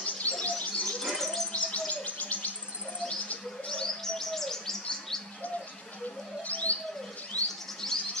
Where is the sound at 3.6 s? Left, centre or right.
Centre.